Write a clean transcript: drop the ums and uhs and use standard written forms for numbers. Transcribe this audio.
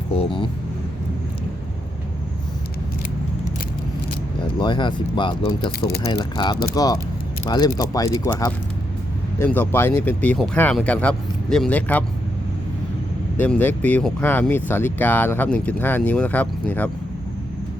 ผม850 บาทรวมจัดส่งให้นะครับ แล้วก็มาเล่มต่อไปดีกว่าครับ เล่มต่อไปนี่เป็นปี 65 เหมือนกันครับ เล่มเล็กครับ เล่มเล็กปี 65 มีดสาลิกานะครับ 1.5 นิ้วนะครับนี่ครับ